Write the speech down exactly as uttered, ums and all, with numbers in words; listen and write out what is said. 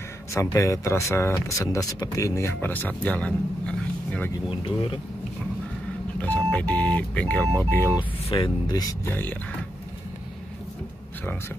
Sampai terasa tersendat seperti ini ya pada saat jalan. Nah, ini lagi mundur, sudah sampai di bengkel mobil Fendris Jaya. Sekarang saya